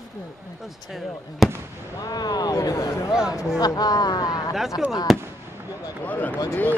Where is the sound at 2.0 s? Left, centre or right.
Left.